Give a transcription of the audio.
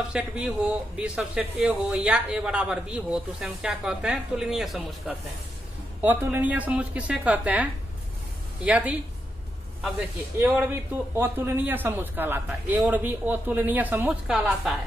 Subset B हो, B subset A हो या ए बराबर बी हो, तो उसे हम क्या कहते हैं? तुलनीय समुच्चय कहते हैं। अतुलनीय समुच्चय किसे कहते हैं? यदि अब देखिए ए और बी तो अतुलनीय समुच्चय कहलाता है, ए और बी अतुलनीय समुच्चय कहलाता है।